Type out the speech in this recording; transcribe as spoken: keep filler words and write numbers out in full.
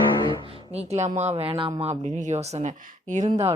நீக்கலாமா வேணாமா அப்படின்னு யோசனை இருந்தாலும்.